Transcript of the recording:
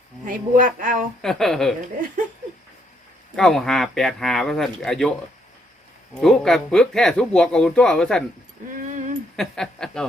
ให้บวกเอา เดี๋ยวเด้อ 9585ว่าซั่นอายุ สูกับปึกแท้สูบวกเอาตัวว่าซั่น อืม เก้า